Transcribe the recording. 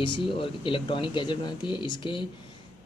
AC और electronic gadget बनाती है। इसके।